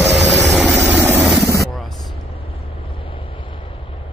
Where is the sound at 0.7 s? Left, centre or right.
Right.